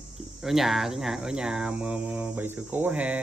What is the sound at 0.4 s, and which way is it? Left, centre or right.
Speech, centre.